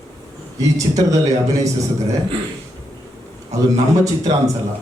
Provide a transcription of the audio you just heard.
ಈ ಚಿತ್ರದಲ್ಲಿ ಅಭಿನಯಿಸಿದ್ರೆ ಅದು ನಮ್ಮ ಚಿತ್ರ ಅನ್ಸಲ್ಲ.